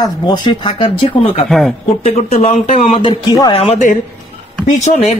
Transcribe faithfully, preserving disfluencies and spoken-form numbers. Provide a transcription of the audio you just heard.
বসে থাকার যে কোনো কাজ হ্যাঁ। করতে করতে লং টাইম আমাদের কি হয়, আমাদের পিছনে।